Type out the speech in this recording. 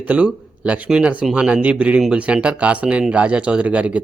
గిత్తలు Lakshmi Narasimha Nandi breeding bull centre Kasaneni Raja Chowdary గారి.